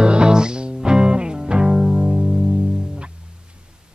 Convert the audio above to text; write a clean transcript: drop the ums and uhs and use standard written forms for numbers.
(no speech)